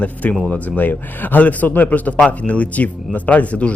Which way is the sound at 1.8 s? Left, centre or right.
Left.